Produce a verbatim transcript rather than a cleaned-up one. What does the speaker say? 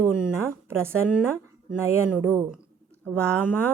ఉన్న ప్రసన్న నయనుడు. వామ.